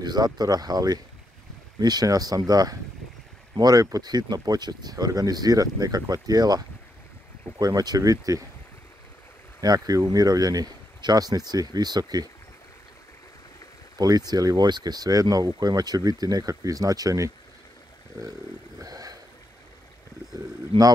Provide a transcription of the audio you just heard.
Organizatora, ali mišljenja sam da moraju pod hitno početi organizirati nekakva tijela u kojima će biti nekakvi umirovljeni časnici, visoki policije ili vojske, svejedno, u kojima će biti nekakvi značajni.